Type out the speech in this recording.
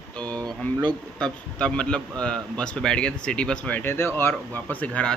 तो हम लोग तब मतलब बस पे बैठ गए थे, सिटी बस में बैठे थे और वापस से घर आ।